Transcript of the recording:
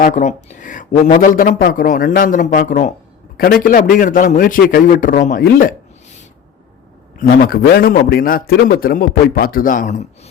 பார்க்குறோம், முதல் தரம் பார்க்குறோம், ரெண்டாம் தரம் பார்க்குறோம், கிடைக்கல அப்படிங்கிறதால முயற்சியை கைவிட்டுறோமா? இல்லை. நமக்கு வேணும் அப்படின்னா திரும்ப திரும்ப போய் பார்த்து தான் ஆகணும்.